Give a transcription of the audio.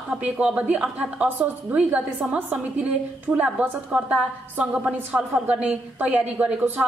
थपिएको अवधि अर्थात असोज 2 गतेसम्म समितिले ठूला बचतकर्तासँग पनि छलफल गर्ने तयारी गरेको छ।